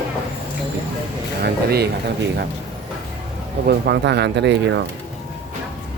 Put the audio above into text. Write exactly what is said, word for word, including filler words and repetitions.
อาหารทะเลครับทั้งทีครับ ก็เบิ่งฟังทหารทะเลพี่น้อง